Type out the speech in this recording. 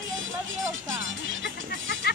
Leviosa.